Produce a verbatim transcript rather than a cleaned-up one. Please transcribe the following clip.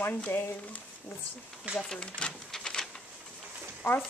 One Day with Zephyr. Arthur.